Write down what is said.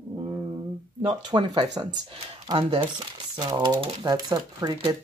No, 25 cents on this. So that's a pretty good